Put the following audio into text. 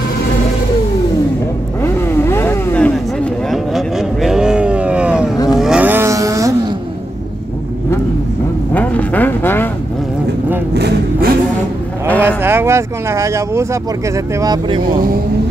Andan acelerando, haciendo ruido. Aguas, aguas con la Hayabusa porque se te va, primo.